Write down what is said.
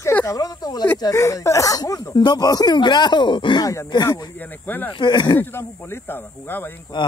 El cabrón no tuvo la dicha de pasar segundo. No pasó ni un grado. Vaya, mira, voy, y en la escuela, de hecho, tan futbolista, jugaba ahí en